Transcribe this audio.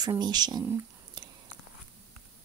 Information.